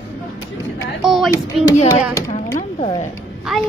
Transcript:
Always been here. I can't remember it. I